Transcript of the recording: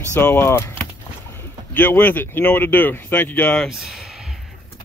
So get with it. You know what to do. Thank you guys.